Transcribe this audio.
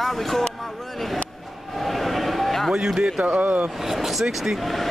I record my running. When you did the 60?